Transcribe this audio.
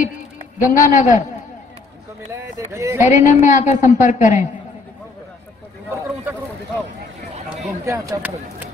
Ganganagar arena में आकर संपर्क करें।